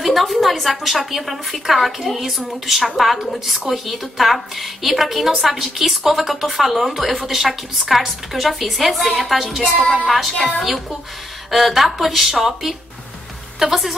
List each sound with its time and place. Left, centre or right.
0.0 s a woman's voice: centre